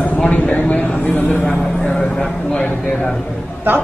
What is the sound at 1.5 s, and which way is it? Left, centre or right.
Vehicle, centre.